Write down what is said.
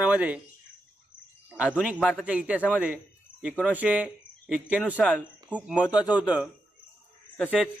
मध्ये आधुनिक भारताच्या इतिहासामध्ये 1991 साल खूप महत्त्वाचं होतं. तसेच.